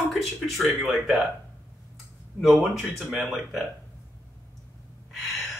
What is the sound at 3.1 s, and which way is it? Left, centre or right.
Speech, centre.